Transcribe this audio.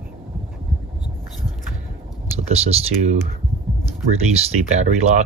So this is to release the battery lock.